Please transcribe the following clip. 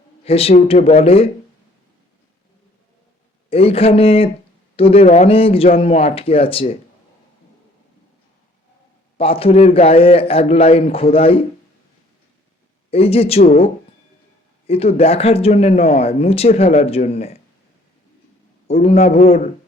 হেসে উঠে বলে, এইখানে তোদের অনেক জন্ম আটকে আছে। পাথরের গায়ে এক লাইন খোদাই। এই যে চোখ, এ তো দেখার জন্যে নয়, মুছে ফেলার জন্যে। অরুণাভর।